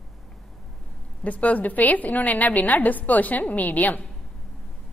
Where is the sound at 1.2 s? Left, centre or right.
Left.